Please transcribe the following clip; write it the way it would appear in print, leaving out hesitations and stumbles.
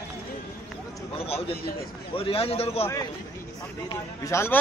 ऊपर को आओ जल्दी से। और रियान इधर को आ। विशाल भाई।